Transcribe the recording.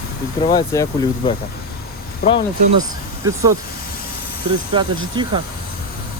Відкривається як у ліфтбека. Правильно, це у нас 535 GT.